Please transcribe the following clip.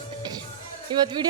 ಇವತ್ತು ವಿಡಿಯೋ.